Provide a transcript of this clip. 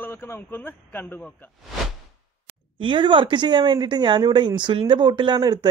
നമുക്കൊന്ന് കണ്ടു നോക്കാം. ഈ ഒരു വർക്ക് ചെയ്യാൻ വേണ്ടിയിട്ട് ഞാനിവിടെ ഇൻസുലിൻ്റെ ബോട്ടിലാണ് എടുത്തത്.